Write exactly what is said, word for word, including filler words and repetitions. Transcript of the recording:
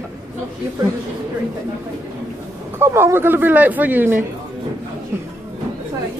Come on, we're gonna be late for uni.